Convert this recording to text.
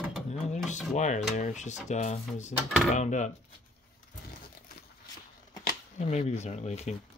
Yeah, there's wire there. It's just it was bound up. Yeah, maybe these aren't leaking.